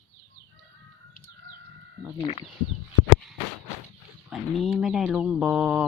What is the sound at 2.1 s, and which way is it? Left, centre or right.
Speech, left.